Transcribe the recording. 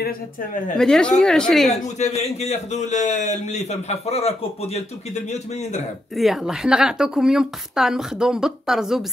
دايرش هاد الثمن هذا. ما دايرش 120. المتابعين كياخذوا المليفه المحفره، راه كوبو ديال الثوب كيدير 180 درهم. يلا حنا غنعطيوكم اليوم قفطان مخدوم بالطرز.